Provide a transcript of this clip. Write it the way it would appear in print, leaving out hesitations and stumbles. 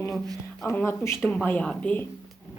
Bunu anlatmıştım bayağı bir.